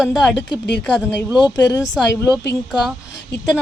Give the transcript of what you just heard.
வந்து அடுக்கு இப்படி இருக்காதுங்க. இவ்வளோ பெருசாக, இவ்வளோ பிங்காக, இத்தனை.